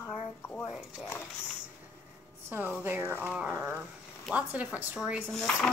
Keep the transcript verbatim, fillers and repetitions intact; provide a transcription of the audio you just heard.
Are gorgeous. So there are lots of different stories in this one.